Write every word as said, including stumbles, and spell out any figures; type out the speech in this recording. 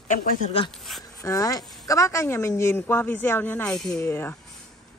Em quay thật gần. Đấy, các bác anh nhà mình nhìn qua video như thế này thì.